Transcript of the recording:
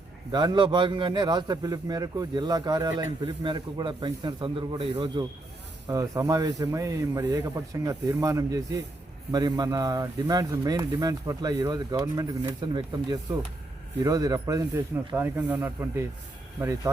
దానిలో భాగంగానే రాష్ట్ర పిలుపు మేరకు, జిల్లా కార్యాలయం పిలుపు మేరకు కూడా పెన్షనర్స్ అందరూ కూడా ఈరోజు సమావేశమై మరి ఏకపక్షంగా తీర్మానం చేసి మరి మన demands, main demands పట్ల ఈరోజు గవర్నమెంట్కు నిరసన వ్యక్తం చేస్తూ ఈరోజు రిప్రజెంటేషన్ స్థానికంగా ఉన్నటువంటి మరి.